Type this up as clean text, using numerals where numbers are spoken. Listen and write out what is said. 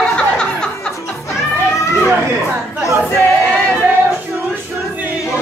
Você é meu chuchuzinho.